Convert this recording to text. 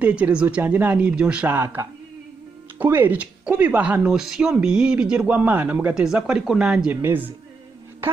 Igitekerezo cyanjye nta n'ibyo nshaka. Kubera iki? Kubibaha notion mbi y'ibigirwamana, mugateza ko ariko nanjye meze.